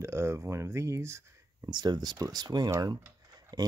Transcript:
Of one of these instead of the split swing arm.